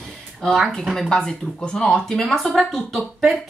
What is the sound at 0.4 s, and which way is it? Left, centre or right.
A woman's voice, centre.